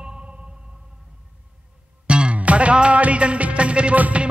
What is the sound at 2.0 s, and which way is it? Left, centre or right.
Music, right.